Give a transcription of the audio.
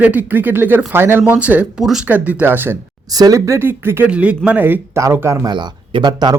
Cricket লিগের final মঞ্চে পুরস্কার দিতে আসেন। Celebrity cricket league মানে তারকার মেলা। এবার তারকা।